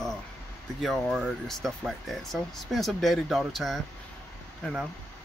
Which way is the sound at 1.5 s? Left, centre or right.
Centre.